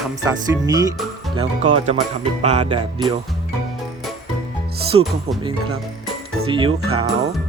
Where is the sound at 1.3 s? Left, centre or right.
Right.